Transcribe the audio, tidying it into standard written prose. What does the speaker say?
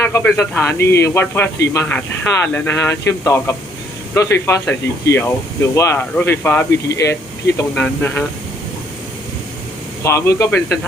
ก็เป็นสถานีวัดพระศรีมหาธาตุแล้วนะฮะ เชื่อมต่อกับ รถไฟฟ้าสายสีเขียว หรือว่ารถไฟฟ้า BTS ที่ตรงนั้นนะฮะ ขวามือก็เป็นเซ็นท